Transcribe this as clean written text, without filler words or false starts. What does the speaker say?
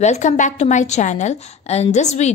Welcome back to my channel. In this video,